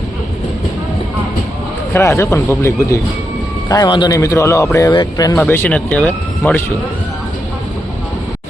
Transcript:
ખરા છે પણ પબ્લિક બધી. કાંઈ વાંધો નહીં મિત્રો, હલો, આપણે હવે ટ્રેનમાં બેસીને જ તે હવે મળશું.